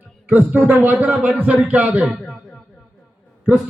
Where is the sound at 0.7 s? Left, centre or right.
Right.